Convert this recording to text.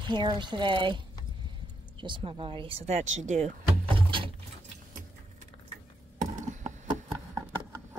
Hair today, just my body, so that should do.